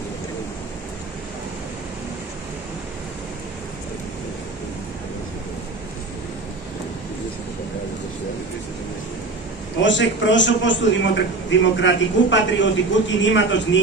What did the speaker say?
Ως εκπρόσωπος του Δημοκρατικού Πατριωτικού Κινήματος.